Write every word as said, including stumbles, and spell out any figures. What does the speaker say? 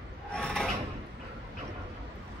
(no speech)